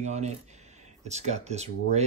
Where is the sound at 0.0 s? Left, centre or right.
Right.